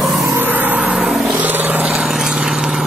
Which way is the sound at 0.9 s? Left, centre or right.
Centre.